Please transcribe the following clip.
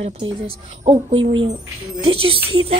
To play this. Oh, wait, wait, wait. Did you see that?